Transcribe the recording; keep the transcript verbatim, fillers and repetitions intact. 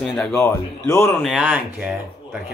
Da gol. Loro neanche, eh, perché.